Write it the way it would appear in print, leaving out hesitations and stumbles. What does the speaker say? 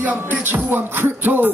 I'm digital, I'm crypto.